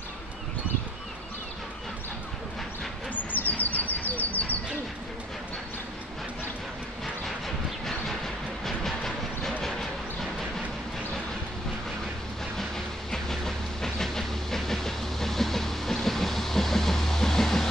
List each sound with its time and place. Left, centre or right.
3.3 s bird: left
7.2 s vehicle: centre
8.6 s train: centre
12.5 s train: centre